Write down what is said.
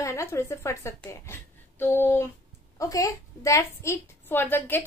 है ना थोड़े से फट सकते हैं। तो okay, that's it for the get.